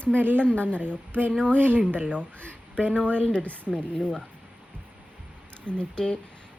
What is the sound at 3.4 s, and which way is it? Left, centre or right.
Speech, left.